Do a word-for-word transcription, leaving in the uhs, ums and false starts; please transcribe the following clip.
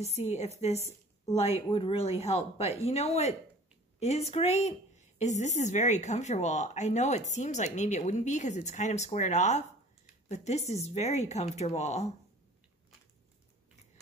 To see if this light would really help. But you know what is great is this is very comfortable. I know it seems like maybe it wouldn't be because it's kind of squared off, but this is very comfortable.